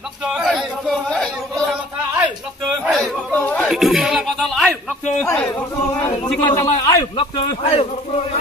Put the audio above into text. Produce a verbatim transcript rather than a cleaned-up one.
Ayuk lokthung. Sikla chalai ayuk lokthung.